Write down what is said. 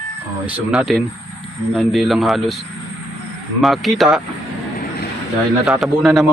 Oh, i-zoom natin. Hindi lang halos makita dahil natatabunan naman.